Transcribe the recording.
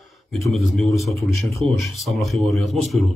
მით უმეტეს მეორე სართულის შემთხვევაში 3.5 ატმოსფერო.